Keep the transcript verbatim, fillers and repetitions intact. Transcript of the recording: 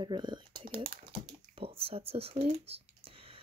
I'd really like to get both sets of sleeves.